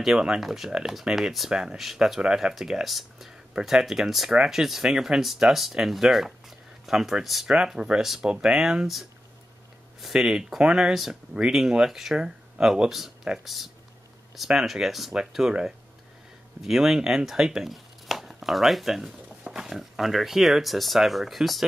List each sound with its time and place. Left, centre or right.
0.0 s speech: centre
1.8 s speech: centre
7.4 s speech: centre
10.2 s speech: centre
15.4 s speech: centre
16.6 s speech: centre
19.2 s speech: centre